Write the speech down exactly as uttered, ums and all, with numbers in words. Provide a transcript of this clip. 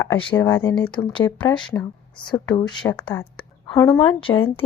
आशीर्वादाने तुमचे प्रश्न सुटू शकतात. हनुमान जयंती.